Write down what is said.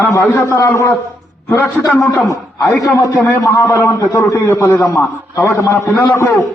మన భవిష్యత్ తరాలు కూడా సురక్షితంగా ఉంటాం. ఐకమత్యమే మహాబలం అని పెద్దలు చెప్పలేదమ్మా. కాబట్టి మన పిల్లలకు.